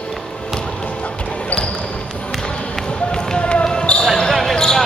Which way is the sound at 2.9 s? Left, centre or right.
Left.